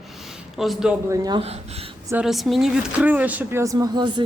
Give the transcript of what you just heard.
Оздоблення. Зараз мені відкрили, щоб я змогла зайти.